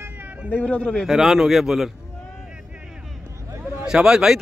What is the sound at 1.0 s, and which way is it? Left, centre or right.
Speech, centre.